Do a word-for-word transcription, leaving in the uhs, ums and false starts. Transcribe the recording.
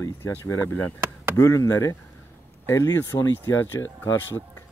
İhtiyaç verebilen bölümleri elli yıl sonra ihtiyacı karşılık.